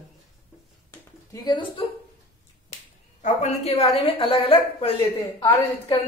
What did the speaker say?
ठीक है दोस्तों, अब उनके बारे में अलग अलग पढ़ लेते हैं। आर्य।